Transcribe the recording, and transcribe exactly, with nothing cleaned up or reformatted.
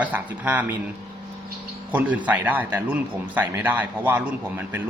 สามสิบห้า มิล คนอื่นใส่ได้แต่รุ่นผมใส่ไม่ได้ เพราะว่ารุ่นผมมันเป็น